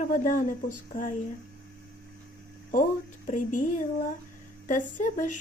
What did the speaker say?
Вода не пускає. От прибігла та себе.